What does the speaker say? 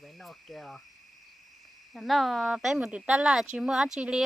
Nó peb mus tim tab laj tsis muaj dab tsi li.